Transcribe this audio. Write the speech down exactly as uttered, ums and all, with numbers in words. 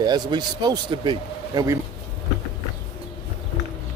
As we supposed to be. And we.